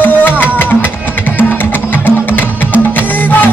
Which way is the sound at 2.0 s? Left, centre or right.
Left.